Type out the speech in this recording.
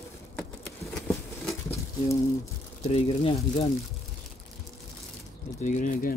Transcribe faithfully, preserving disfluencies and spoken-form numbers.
Yung trigger niya, gun. Yung trigger niya, gun.